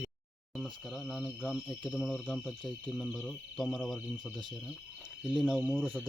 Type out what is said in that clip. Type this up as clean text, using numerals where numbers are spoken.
ನಮಸ್ಕಾರ, ನಾನು ಕೆದಮುಳ್ಳೂರು ಗ್ರಾಮ ಪಂಚಾಯಿತಿ ಮೆಂಬರು, ತೋಮರ ವಾರ್ಡಿನ ಸದಸ್ಯರು. ಇಲ್ಲಿ ನಾವು ಮೂರು ಸದಸ್ಯ.